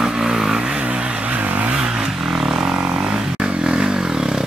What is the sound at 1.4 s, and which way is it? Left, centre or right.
Vehicle, right.